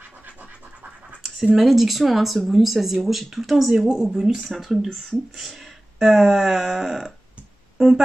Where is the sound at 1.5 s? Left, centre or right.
Centre.